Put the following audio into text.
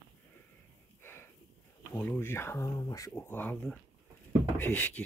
Боло уже ҳамаш уғалда пеш.